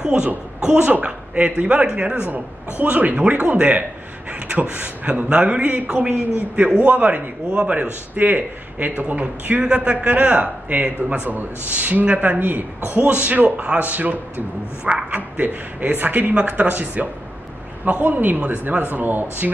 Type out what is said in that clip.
工場か、茨城にあるその工場に乗り込んで、殴り込みに行って大暴れに大暴れをして、この旧型から、まあ、その新型にこうしろああしろっていうのをわーって、叫びまくったらしいですよ。まあ、本人もですね、まだその新